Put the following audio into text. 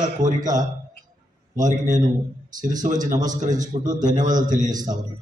కోరిక. వారికి నేను శిరసు వచ్చి నమస్కరించుకుంటూ ధన్యవాదాలు తెలియజేస్తా ఉన్నాను.